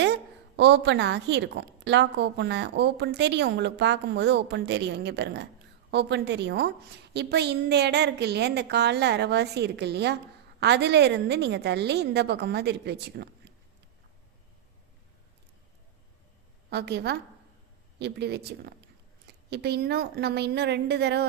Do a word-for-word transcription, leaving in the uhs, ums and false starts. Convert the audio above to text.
Open ஆகி இருக்கும். Lock open open தெரியும் உங்களுக்கு, பார்க்கும்போது ஓப்பன் தெரியும். இங்கே பாருங்கள், ஓப்பன் தெரியும். இப்போ இந்த இடம் இருக்குது இல்லையா, இந்த காலில் அரைவாசி இருக்கு இல்லையா, அதில் இருந்து நீங்கள் தள்ளி இந்த பக்கமாக திருப்பி வச்சுக்கணும். ஓகேவா? இப்படி வச்சுக்கணும். இப்போ இன்னும் நம்ம இன்னும் ரெண்டு தடவை.